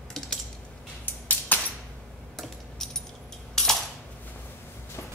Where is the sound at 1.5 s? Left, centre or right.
Left.